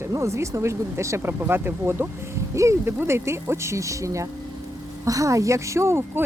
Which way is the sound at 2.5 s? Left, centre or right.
Right.